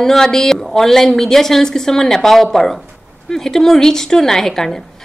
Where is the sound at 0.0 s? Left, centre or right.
Centre.